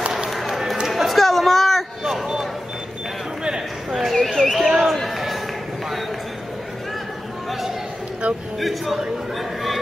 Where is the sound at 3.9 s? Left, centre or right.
Centre.